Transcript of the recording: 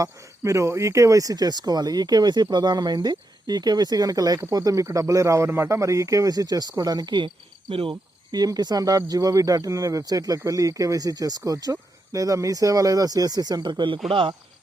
మీరు ఈకేవైసీ చేసుకోవాలి. ఈకేవైసీ ప్రధానమైంది. ఈకేవైసీ కనుక లేకపోతే మీకు డబ్బులే రావన్నమాట. మరి ఈకేవైసీ చేసుకోవడానికి మీరు pmkisan.gov.in అనే వెబ్సైట్లోకి వెళ్ళి ఈకేవైసీ చేసుకోవచ్చు. లేదా మీ సేవ లేదా సిఎస్సి సెంటర్కి వెళ్ళి కూడా.